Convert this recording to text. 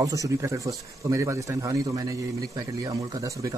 Also should be preferred first. तो मेरे पास इस टाइम था नहीं, तो मैंने ये मिल्क पैकेट लिया अमूल का 10 रुपये का।